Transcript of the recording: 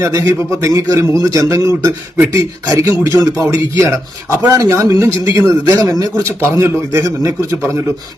അദ്ദേഹം ഇപ്പൊ തെങ്ങിക്കയറി 3 ചെന്തങ്ങ് വിട്ട് വെട്ടി കരിക്കും കുടിച്ചുകൊണ്ട് ഇപ്പൊ അവിടെ ഇരിക്കുകയാണ്. അപ്പോഴാണ് ഞാൻ വീണ്ടും ചിന്തിക്കുന്നത്, ഇദ്ദേഹം എന്നെക്കുറിച്ച് പറഞ്ഞല്ലോ, ഇദ്ദേഹം എന്നെക്കുറിച്ച് പറഞ്ഞല്ലോ.